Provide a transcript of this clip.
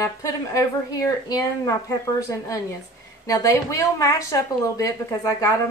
I put them over here in my peppers and onions. Now they will mash up a little bit because I got them